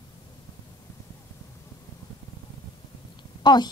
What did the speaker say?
Όχι.